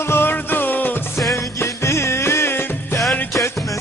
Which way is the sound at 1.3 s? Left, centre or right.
Left.